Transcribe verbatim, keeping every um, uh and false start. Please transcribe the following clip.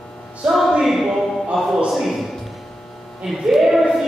Some people are for a season. And very few.